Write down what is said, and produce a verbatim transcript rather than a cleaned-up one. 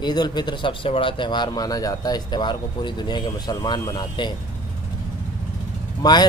ईद उल फित्र सबसे बड़ा त्यौहार माना जाता है। इस त्यौहार को पूरी दुनिया के मुसलमान मनाते हैं। माह।